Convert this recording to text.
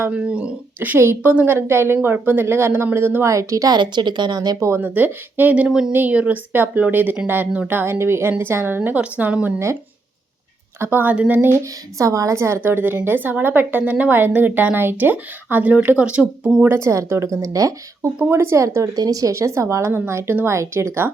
ഷേപ്പൊന്നും correct ആയാലും കുഴപ്പമൊന്നുമില്ല, കാരണം നമ്മളിതൊന്ന് വഴറ്റിയിട്ട് അരച്ചെടുക്കാനാണേ പോകുന്നത്. ഞാൻ ഇതിന് മുന്നേ ഈ ഒരു റെസിപ്പി അപ്ലോഡ് ചെയ്തിട്ടുണ്ടായിരുന്നു കേട്ടോ, എന്റെ ചാനലിന് കുറച്ച് നാൾ മുന്നേ. അപ്പോൾ ആദ്യം തന്നെ ഈ സവാള ചേർത്ത് കൊടുത്തിട്ടുണ്ട്. സവാള പെട്ടെന്ന് തന്നെ വഴന്ന് കിട്ടാനായിട്ട് അതിലോട്ട് കുറച്ച് ഉപ്പും കൂടെ ചേർത്ത് കൊടുക്കുന്നുണ്ട്. ഉപ്പും കൂടെ ചേർത്ത് കൊടുത്തതിന് ശേഷം സവാള നന്നായിട്ടൊന്ന് വഴറ്റിയെടുക്കുക.